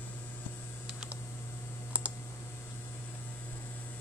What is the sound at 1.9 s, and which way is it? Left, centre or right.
Clicking, centre.